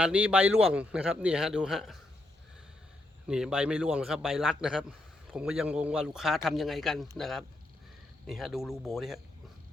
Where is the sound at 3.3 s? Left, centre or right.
Centre.